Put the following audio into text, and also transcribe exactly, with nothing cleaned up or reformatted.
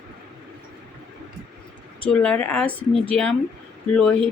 চুলার আঁচ মিডিয়াম লো।